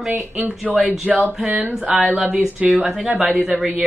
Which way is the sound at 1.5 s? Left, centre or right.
Right.